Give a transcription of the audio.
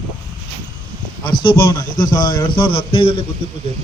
ಅರಸು ಭವನ, ಇದು ಸಹ 2015ರಲ್ಲಿ ಗುದ್ಲಿ ಪೂಜೆ.